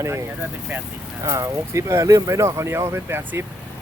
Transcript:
นี่ ข้าวเหนียวด้วยเป็น 80ครับ 60เออลืมไปเนาะข้าวเหนียวเป็น80